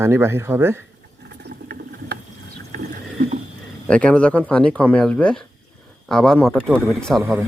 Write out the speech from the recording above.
পানি বাহির হবে। এখানে যখন পানি কমে আসবে আবার মোটরটি অটোমেটিক চালু হবে।